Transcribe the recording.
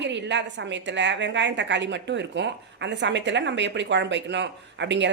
இல்லாத சமயத்தில் வெங்காயம் தக்காளி மட்டும் இருக்கும். அந்த சமயத்தில் நம்ம எப்படி குழம்பு வைக்கணும் அப்படிங்கிறத.